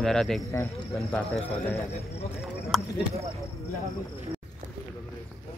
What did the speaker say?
ज़रा देखते हैं बन पाता है सौदा या नहीं।